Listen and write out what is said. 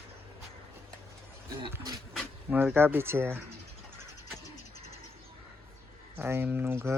મરઘા બી છે. આ એમનું ઘર.